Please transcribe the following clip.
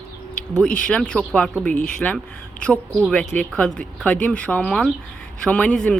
Bu işlem çok farklı bir işlem. Çok kuvvetli, kadim şamanizm.